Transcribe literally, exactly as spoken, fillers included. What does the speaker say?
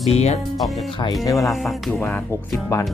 เบียดออกจากไข่ใช้เวลาฟักอยู่ประมาณ หกสิบ วัน